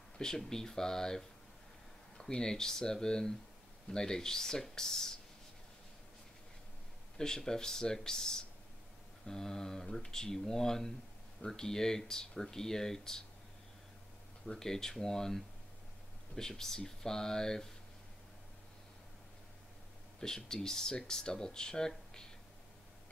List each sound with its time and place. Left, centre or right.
0.2 s speech: centre
7.2 s speech: centre
14.4 s speech: centre
20.2 s speech: centre